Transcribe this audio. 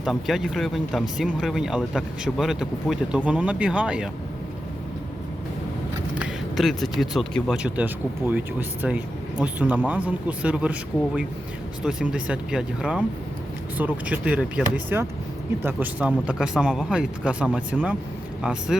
Там 5 гривень, там 7 гривень, але так, якщо берете, купуєте, то воно набігає. 30% бачу, теж купують ось цю намазанку, сир вершковий, 175 грам, 44,50. І також така сама вага і така сама ціна, а сир.